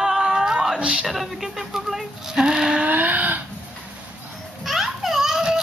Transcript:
Oh shit, I didn't get that properly.